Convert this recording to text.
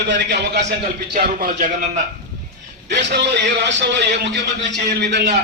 దానికి అవకాశం కల్పించారు మన జగనన్న. దేశంలో ఏ రాష్ట్రంలో ఏ ముఖ్యమంత్రి చేయని విధంగా.